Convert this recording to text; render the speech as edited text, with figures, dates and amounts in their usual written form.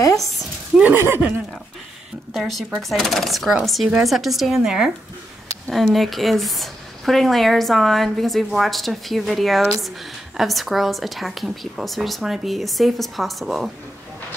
This? No, no, no, no, no, no. They're super excited about squirrels, so you guys have to stay in there. And Nick is putting layers on because we've watched a few videos of squirrels attacking people, so we just want to be as safe as possible.